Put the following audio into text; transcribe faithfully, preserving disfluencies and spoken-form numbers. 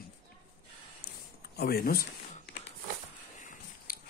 अब हेर्नुहोस्।